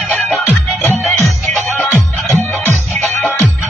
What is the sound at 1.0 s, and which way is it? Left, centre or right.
Music, centre.